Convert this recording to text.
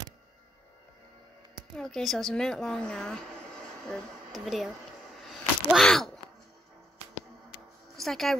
Okay, so it's a minute long now, the video. Wow! Was that guy?